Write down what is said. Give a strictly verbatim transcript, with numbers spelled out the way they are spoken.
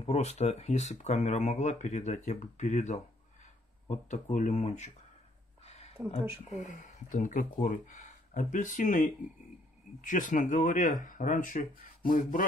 Просто, если бы камера могла передать, я бы передал. Вот такой лимончик. Тонкошкурый. Тонкокорый. Апельсины, честно говоря, раньше мы их брали.